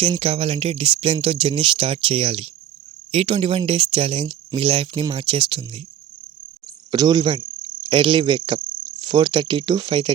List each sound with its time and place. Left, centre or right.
0.0 s speech: right
6.9 s cricket: centre